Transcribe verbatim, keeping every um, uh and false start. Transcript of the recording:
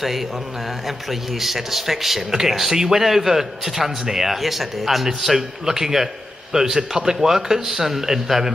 On uh, employee satisfaction. Okay, so you went over to Tanzania. Yes, I did. And so looking at, was it public workers and, and their